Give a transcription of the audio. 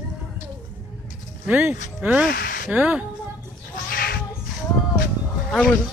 에? 에? 에? 아이고.